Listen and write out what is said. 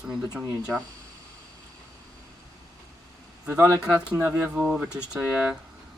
Sumie dociągnięcia. Wywalę kratki nawiewu, wyczyszczę je.